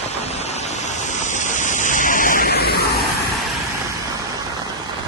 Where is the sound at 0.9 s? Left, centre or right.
Centre.